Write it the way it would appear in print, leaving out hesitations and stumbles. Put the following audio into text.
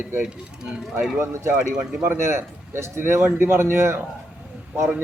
ആയിട്ട് അതിൽ വന്ന് ചാടി വണ്ടി മറിഞ്ഞേ. ജസ്റ്റിന് വണ്ടി മറിഞ്ഞ്.